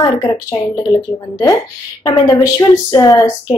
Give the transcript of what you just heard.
இருக்கிற சைல்டுகளுக்கு வந்து நம்ம இந்த விஷுவல்.